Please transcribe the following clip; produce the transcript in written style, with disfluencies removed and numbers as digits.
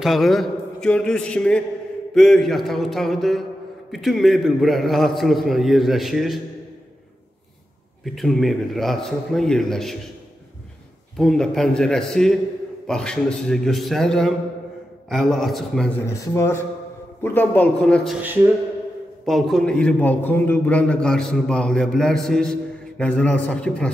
Otağı gördüyünüz kimi böyük yataq otağıdır. Bütün mebel bura rahatçılıqla yerləşir. Bütün mebel rahatçılıqla yerləşir. Bunun da pəncərəsi, baxışını sizə göstərirəm. Əla açıq mənzərəsi var. Buradan balkona çıxışı, balkon iri balkondur. Buranın da qarşısını bağlaya bilərsiniz. Nəzərə alsaq ki,